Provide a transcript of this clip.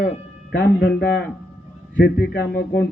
काम धंदा, शेती काम कोण.